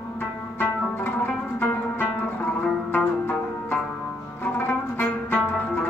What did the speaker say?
(no speech)